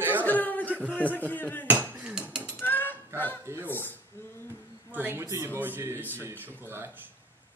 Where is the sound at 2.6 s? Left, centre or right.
Left.